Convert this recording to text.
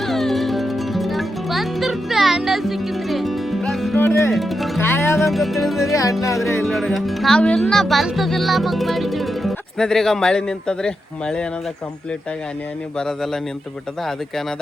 ನಮ್ಗ್ 1 ರೂಪಾಯಿ ಹಣ ಸಿಕ್ಕಿತ್ರಿ. ನೋಡ್ರಿ, ಕಾಯಾದಂತ ತಿಳಿದ್ರಿ, ಅಣ್ಣ ಆದ್ರೆ ಇಲ್ಲಿ ನೋಡ್ಗ. ನಾವಿನ್ನ ಬಲ್ತದಿಲ್ಲ ಮಂಗ್ ಮಾಡಿದ್ವಿ. ಸ್ನೇಹಿತರೆ, ಈಗ ಮಳೆ ನಿಂತದ್ರಿ. ಮಳೆ ಏನದ ಕಂಪ್ಲೀಟ್ ಆಗಿ ಹನಿ ಹನಿ ಬರೋದೆಲ್ಲ ನಿಂತು ಬಿಟ್ಟದ. ಅದಕ್ಕೆ ಏನದ.